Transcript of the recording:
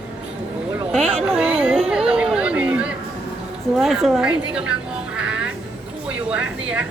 เป๊ะเลย สวยสวย ใครที่กำลังมองหาคู่อยู่ฮะนี่ฮะ